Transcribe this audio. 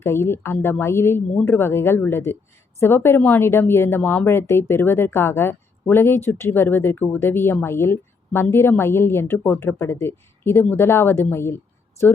அந்த மயிலில் மூன்று வகைகள் உள்ளது. சிவபெருமானிடம் இருந்த மாம்பழத்தை பெறுவதற்காக உலகை சுற்றி வருவதற்கு உதவிய மயில் மந்திர மயில் என்று போற்றப்படுது. இது முதலாவது மயில்.